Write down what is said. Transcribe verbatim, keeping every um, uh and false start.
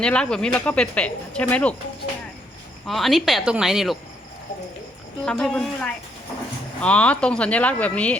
ญลักษณ์แบบนี้เราก็ไปแปะใช่ไหมลูก ใช่ อ๋อ อันนี้แปะตรงไหนนี่ลูก ดู ทำให้ ตรงลาย อ๋อ ตรงสัญลักษณ์แบบนี้